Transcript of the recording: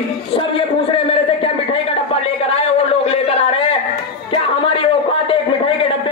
सब ये पूछ रहे हैं मेरे से, क्या मिठाई का डब्बा लेकर आए? वो लोग लेकर आ रहे हैं। क्या हमारी औकात एक मिठाई के डब्बे?